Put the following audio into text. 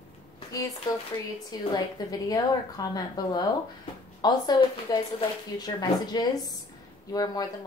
Please feel free to like the video or comment below. Also, if you guys would like future messages, you are more than